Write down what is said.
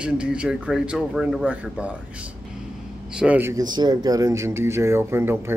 Enginedj crates over in the record box. So as you can see, I've got Engine DJ open. Don't pay